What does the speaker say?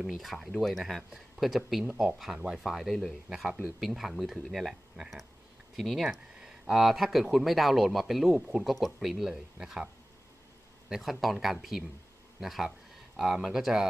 มีขายด้วยนะฮะเพื่อจะปริ้นออกผ่าน Wi-Fi ได้เลยนะครับหรือปริ้นผ่านมือถือเนี่ยแหละนะฮะทีนี้เนี่ย ถ้าเกิดคุณไม่ดาวน์โหลดมาเป็นรูปคุณก็กดปริ้นเลยนะครับ ในขั้นตอนการพิมพ์นะครับ มันก็จะ